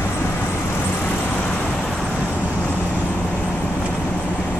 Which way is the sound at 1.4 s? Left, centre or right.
Left.